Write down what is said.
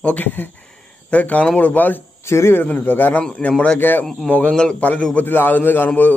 Okay, ഇതൊക്കെ കാണുമ്പോൾ ഒരുപാട് ചെറി വരുന്നുണ്ട് കേട്ടോ. കാരണം നമ്മുടെയൊക്കെ മുഖങ്ങൾ പല രൂപത്തിലാകുന്നത് കാണുമ്പോൾ.